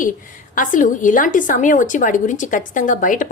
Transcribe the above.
అసలు ఇలాంటి సమయం వచ్చి వాడి గురించి ఖచ్చితంగా బయట.